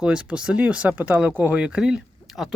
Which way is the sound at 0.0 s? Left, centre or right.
Centre.